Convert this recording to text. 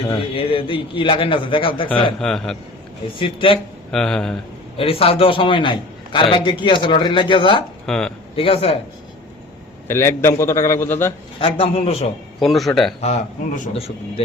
এই কি লাগাই আছে দেখা দেখছেন? হ্যাঁ হ্যাঁ। এই সিটটেক। হ্যাঁ হ্যাঁ হ্যাঁ। এটি চার্জ দেওয়ার সময় নাই, কার ভাগ্যে কি আছে লটারি লাগিয়ে যা। হ্যাঁ। ঠিক আছে। তাহলে একদম কত টাকা লাগবে দাদা? একদম 1500। 1500 টাকা। হ্যাঁ, 1500। দর্শক।